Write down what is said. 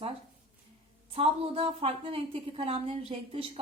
Tabloda farklı renkteki kalemlerin renkli ışık